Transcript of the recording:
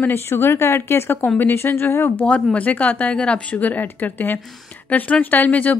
मैंने शुगर का ऐड किया। इसका कॉम्बिनेशन जो है वो बहुत मज़े का आता है अगर आप शुगर ऐड करते हैं। रेस्टोरेंट स्टाइल में जब।